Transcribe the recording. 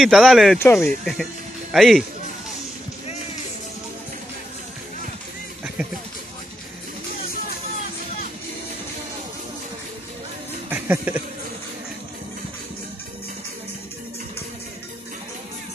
Dale, Chorri. Ahí.